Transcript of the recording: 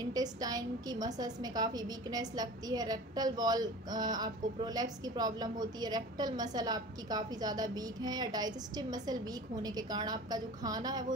Intestine की muscles में काफ़ी वीकनेस लगती है, रेक्टल वॉल आपको प्रोलैप्स की प्रॉब्लम होती है, रेक्टल मसल आपकी काफ़ी ज़्यादा वीक है या digestive muscle week होने के कारण आपका जो खाना है वो।